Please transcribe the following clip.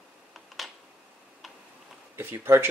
If you purchase